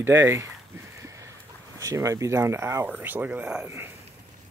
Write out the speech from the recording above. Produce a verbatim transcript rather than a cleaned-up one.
Day. She might be down to hours. Look at that.